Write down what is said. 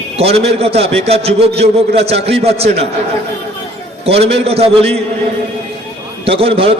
কর্মের কথা, বেকার যুবকরা চাকরি পাচ্ছে না, কর্মের কথা বলি, তখন ভারত।